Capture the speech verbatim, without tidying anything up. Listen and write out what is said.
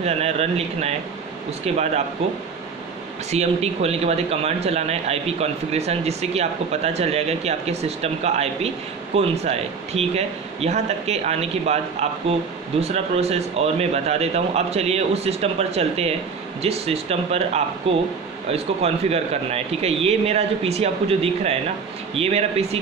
जाना है, रन लिखना है। उसके बाद आपको C M T खोलने के बाद एक कमांड चलाना है I P configuration, जिससे कि आपको पता चल जाएगा कि आपके सिस्टम का I P कौन सा है। ठीक है, यहाँ तक के आने के बाद आपको दूसरा प्रोसेस और मैं बता देता हूँ। अब चलिए उस सिस्टम पर चलते हैं जिस सिस्टम पर आपको इसको कॉन्फ़िगर करना है। ठीक है, ये मेरा जो पीसी आपको जो दिख रहा है ना, ये मेरा पीसी।